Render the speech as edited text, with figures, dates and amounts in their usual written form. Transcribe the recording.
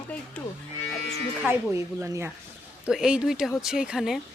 একটু শুধু খাইবো এগুলা নিয়ে। তো এই দুইটা হচ্ছে এখানে।